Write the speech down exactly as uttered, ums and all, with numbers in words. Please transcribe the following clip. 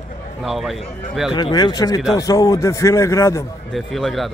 na ovaj veliki hrišćanski Kragujevčani to dan. zovu defile gradom. Defile gradom.